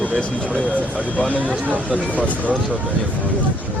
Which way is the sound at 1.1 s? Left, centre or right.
Left.